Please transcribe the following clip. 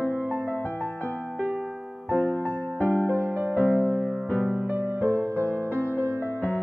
(no speech)